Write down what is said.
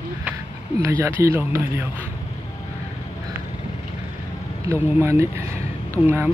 ระยะที่ลงหน่อยเดียว ลงประมาณนี้ ตรงน้ำ